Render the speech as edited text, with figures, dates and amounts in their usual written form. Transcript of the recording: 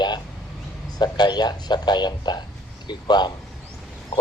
สกายะสกายันตะ คือความ